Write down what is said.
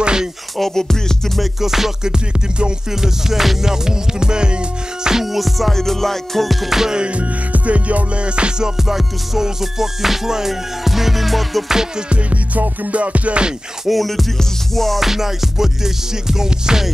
Frame of a bitch to make her suck a dick and don't feel ashamed. Now who's the main? Suicidal like Kurt Cobain. Stand y'all asses up like the souls of fucking train. Many motherfuckers, they be talking about they on the Dixie Squad nights, but that shit gon' change.